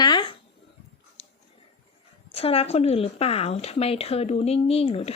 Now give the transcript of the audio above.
นะเธอรักคนอื่นหรือเปล่าทำไมเธอดูนิ่งๆ หรือ